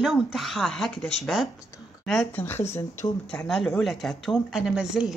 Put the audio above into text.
اللون تاعها هكذا شباب. نخزن الثوم تاعنا، العوله تاع الثوم. أنا مازال.